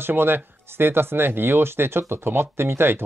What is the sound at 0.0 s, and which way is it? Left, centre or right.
Speech, right.